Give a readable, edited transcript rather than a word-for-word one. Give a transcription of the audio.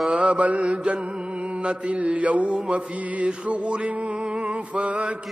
الجنة اليوم في شغل.